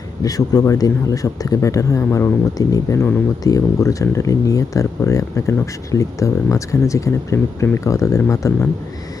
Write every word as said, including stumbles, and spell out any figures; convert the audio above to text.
এটা শুক্রবার দিন হলে সব থেকে বেটার হয়। আমার অনুমতি নেবেন, অনুমতি এবং গুরুচণ্ডালী নিয়ে তারপরে আপনাকে নকশাটা লিখতে হবে। মাঝখানে যেখানে প্রেমিক প্রেমিকা ও তাদের মাতার নাম।